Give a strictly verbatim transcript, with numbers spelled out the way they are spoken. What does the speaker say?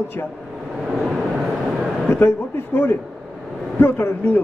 Молчат. Это вот история. Петр отменил.